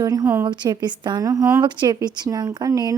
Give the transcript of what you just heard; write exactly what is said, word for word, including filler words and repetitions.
Homework చేపిస్తాను. Homework చేపించినాక నేను.